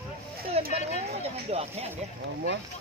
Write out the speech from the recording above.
ตื่นบ่โอ้จะมันหยอกแห้งเด้